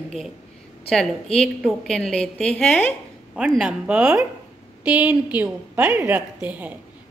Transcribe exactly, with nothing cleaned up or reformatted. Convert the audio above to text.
चलो एक टोकन लेते हैं और नंबर टेन के ऊपर रखते हैं।